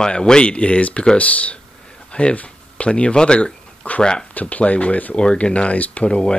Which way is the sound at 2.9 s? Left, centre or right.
Left.